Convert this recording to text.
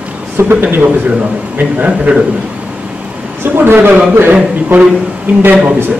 Superintending officer tender document. Support வந்து we call it indent officer.